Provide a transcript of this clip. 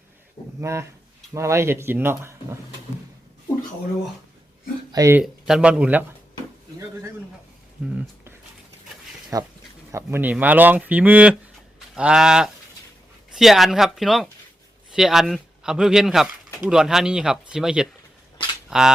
มาไว้เห็ดกินเนาะ อุ่นเขาเลยวะ ไอ้จันบอลอุ่นแล้ว ครับ ครับมื้อนี้มาลองฝีมือ เสียอันครับ พี่น้อง เสียอันอำเภอเพ็ญครับ อุดรธานีครับสิมาเฮ็ด